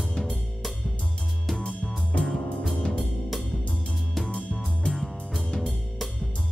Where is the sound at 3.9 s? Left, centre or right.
Centre.